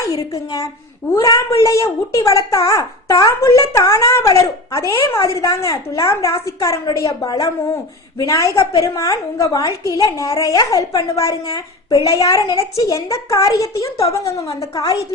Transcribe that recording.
இருக்குங்க. ஊராம்புள்ளைய ஊட்டி வளர்த்தா தாம்புள்ள தானா வளரும். அதே மாதிரி தாங்க துலாம் ராசிக்காரங்களுடைய பலமும். விநாயக பெருமான் உங்க வாழ்க்கையில நிறைய ஹெல்ப் பண்ணுவாருங்க. பிள்ளையார நினைச்சு எந்த காரியத்தையும் துவங்குங்க, அந்த காரியத்துல.